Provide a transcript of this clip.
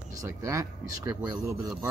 Just like that. You scrape away a little bit of the bark.